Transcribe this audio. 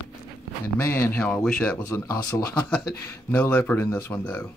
And man, how I wish that was an ocelot. No leopard in this one, though.